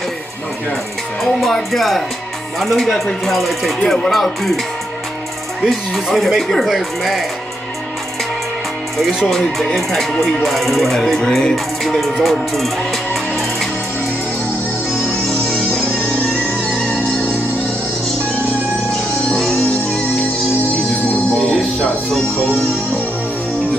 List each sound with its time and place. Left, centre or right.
1.2 s speech: centre
5.6 s speech: centre
9.3 s speech: centre
14.9 s music: centre
16.8 s music: left
19.3 s music: centre